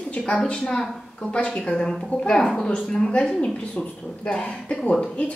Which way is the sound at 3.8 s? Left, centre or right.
Left.